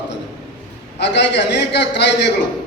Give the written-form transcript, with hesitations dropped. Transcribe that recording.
ಹಾಗಾಗಿ ಅನೇಕ ಕಾಯ್ದೆಗಳು.